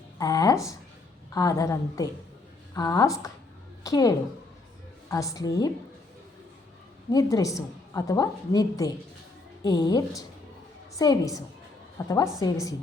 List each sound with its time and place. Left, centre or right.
0.2 s a woman's voice: centre
7.1 s a woman's voice: centre